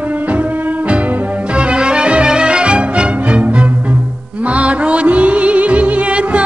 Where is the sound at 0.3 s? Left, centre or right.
Right.